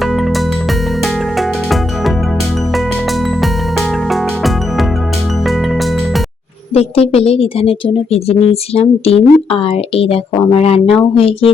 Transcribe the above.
দেখতেই পেলে রিধানের জন্য ভেজে নিয়েছিলাম ডিম। আর এই দেখো আমার রান্নাও হয়ে গিয়েছে।